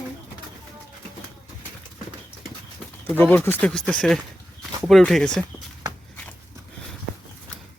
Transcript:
তো গোবর খুঁজতে খুঁজতে সে উপরে উঠে গেছে।